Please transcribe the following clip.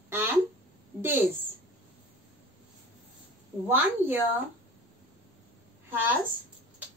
and days. 1 year has